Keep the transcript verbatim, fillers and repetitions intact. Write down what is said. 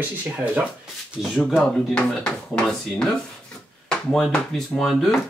ماشي شي حاجة. Je garde le dénominateur commun, c'est neuf. Moins deux plus moins deux.